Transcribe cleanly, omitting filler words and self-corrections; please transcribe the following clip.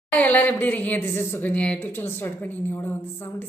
எல்லாரும் எப்படி இருக்கீங்க? This is Sukanya. YouTube channel start பண்ணி இன்னையோட வந்து 70.